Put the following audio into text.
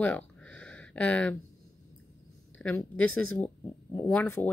Well. This is a wonderful.